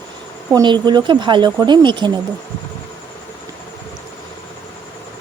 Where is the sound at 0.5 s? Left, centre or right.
Centre.